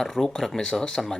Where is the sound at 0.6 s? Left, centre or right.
Centre.